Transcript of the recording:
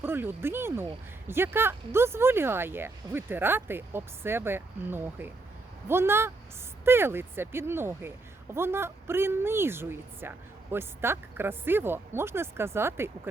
Про людину, яка дозволяє витирати об себе ноги. Вона стелиться під ноги, вона принижується. Ось так красиво можна сказати.